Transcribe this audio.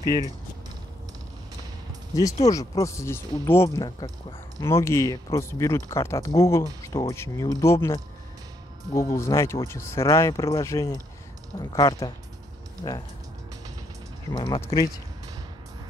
Теперь здесь тоже просто здесь удобно, как бы. Многие просто берут карту от Google, что очень неудобно. Google, знаете, очень сырое приложение. Карта. Да. Нажимаем «Открыть».